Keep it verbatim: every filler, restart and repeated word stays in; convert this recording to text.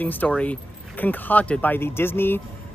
Story concocted by the Disney.